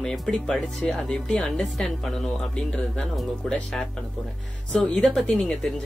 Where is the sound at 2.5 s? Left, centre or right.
Left.